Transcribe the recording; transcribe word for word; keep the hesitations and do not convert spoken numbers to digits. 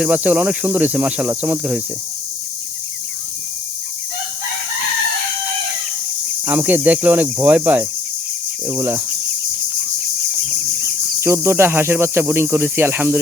বাচ্চাগুলো অনেক সুন্দর হয়েছে, মাশাআল্লাহ, চমৎকার হয়েছে। আমাকে দেখলে অনেক ভয় পায় এগুলা। চোদ্দোটা হাঁসের বাচ্চা বোর্ডিং করেছি আলহামদুলিল্লাহ।